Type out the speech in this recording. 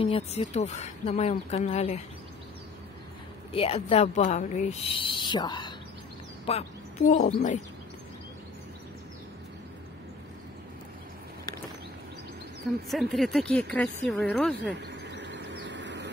У меня цветов на моем канале. Я добавлю еще по полной. Там в центре такие красивые розы.